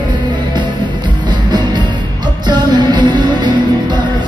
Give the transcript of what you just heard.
어쩌면 우린.